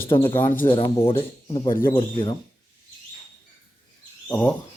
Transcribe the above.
Just ഒന്ന് കാണിച്ചു തരാം, ബോർഡ് ഒന്ന് പരിചയപ്പെടുത്തി തരാം. അപ്പോൾ.